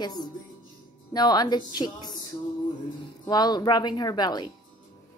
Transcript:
Kiss. No, on the cheeks. While rubbing her belly.